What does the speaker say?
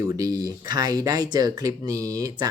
อยู่ดี ใครได้เจอคลิปนี้จะ